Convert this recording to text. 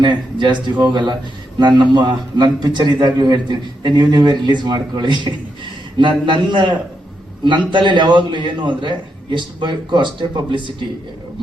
ಜಾಸ್ತಿ ಹೋಗಲ್ಲ. ನಾನು ನನ್ನ ಪಿಕ್ಚರ್ ಇದ್ದಾಗಲೂ ಹೇಳ್ತೀನಿ, "ಏ, ನೀವೇ ರಿಲೀಸ್ ಮಾಡ್ಕೊಳ್ಳಿ." ನನ್ನ ತಲೆಯಲ್ಲಿ ಯಾವಾಗಲೂ ಏನು ಅಂದರೆ, ಎಷ್ಟು ಬೇಕೋ ಅಷ್ಟೇ ಪಬ್ಲಿಸಿಟಿ.